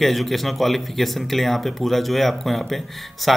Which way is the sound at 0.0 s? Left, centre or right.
Centre.